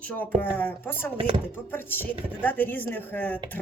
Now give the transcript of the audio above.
Щоб посолити, поперчити, додати різних.